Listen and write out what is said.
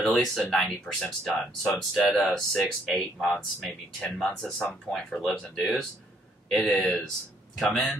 But at least the 90%'s done. So instead of 6, 8 months, maybe 10 months at some point for Libz and Dooz, it is come in,